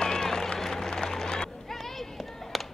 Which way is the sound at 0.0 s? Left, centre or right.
Centre.